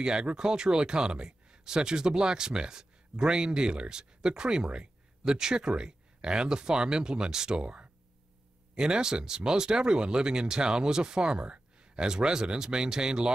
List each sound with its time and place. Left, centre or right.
0.0 s speech: centre